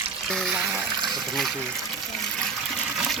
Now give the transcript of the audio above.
Permisi.